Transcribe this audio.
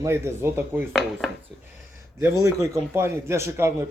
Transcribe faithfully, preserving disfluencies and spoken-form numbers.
Вона йде з отакою соусницею. Для великої компанії, для шикарної.